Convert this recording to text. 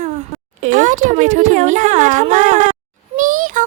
เอ๊ะทำไมเธอถึงมีหางอะ นี่ออก